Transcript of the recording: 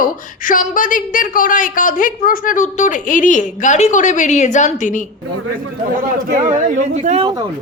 সাংবাদিকদের করা একাধিক প্রশ্নের উত্তর এড়িয়ে গাড়ি করে বেরিয়ে যান তিনি।